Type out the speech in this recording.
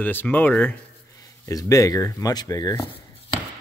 This motor is bigger, much bigger.